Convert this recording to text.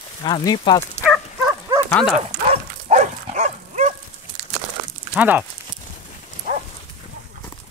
Ja, ny pass. Gandalf. Gandalf.